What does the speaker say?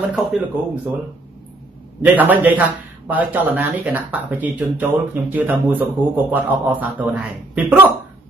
មិនខុសទេលោកគ្រូ មិនស្រួលនិយាយថាម៉េច និយាយថាបើចលនានេះគណៈបកប្រជាជនចូល ខ្ញុំជឿថាមូសុខហ៊ូក៏គាត់អបអរសាទរដែរ ពីព្រោះ